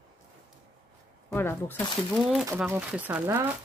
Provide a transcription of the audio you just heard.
Voilà, donc ça c'est bon. On va rentrer ça là.